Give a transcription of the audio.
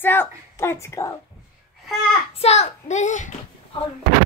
So let's go. So this. Hold on.